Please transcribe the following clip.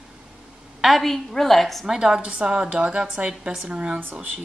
Abby, relax. My dog just saw a dog outside messing around, so she